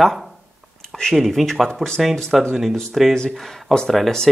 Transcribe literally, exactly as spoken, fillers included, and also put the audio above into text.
Tá? Chile vinte e quatro por cento, Estados Unidos treze por cento, Austrália seis por cento.